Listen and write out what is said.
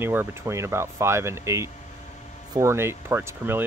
Anywhere between about 5 and 8, 4 and 8 parts per million.